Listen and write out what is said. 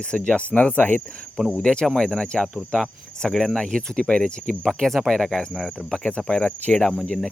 सज्ज असणारच आहेत. पण उद्याच्या मैदानाची आतुरता सगळ्यांना हेच होती पायऱ्याची की बक्याचा पायरा काय असणार आहे. तर बक्याचा पायरा चेडा म्हणजे.